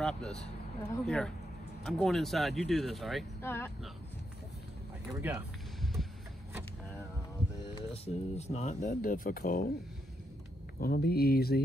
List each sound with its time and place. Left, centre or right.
0.0 s speech: centre
5.2 s music: centre
7.7 s speech: left
10.8 s speech: left